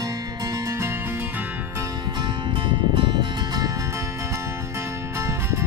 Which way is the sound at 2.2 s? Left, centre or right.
Right.